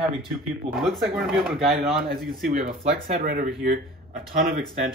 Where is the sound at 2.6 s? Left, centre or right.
Right.